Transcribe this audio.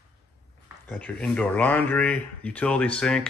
Got your indoor laundry, utility sink.